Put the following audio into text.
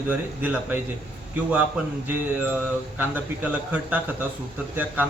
द्वारे दिला पाहिजे. किंवा आपण जे कांदा पिकाला खत टाकत असू तर त्या कांदा.